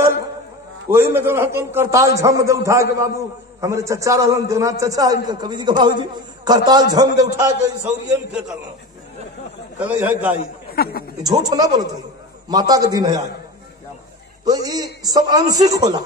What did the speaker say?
वही में जो है तो करताल झम दे उठा के बाबू हमारे चचा रहलन देवनाथ चचा, इनका कवि जी के बाबू जी, करताल झम दे उठा के सौरिये में फेंकल, कहले है गाय। झूठ ना बोलत है, माता के दिन है आज। तो ये सब आंशिक होला।